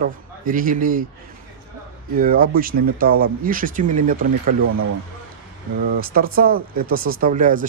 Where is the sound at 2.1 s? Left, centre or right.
Right.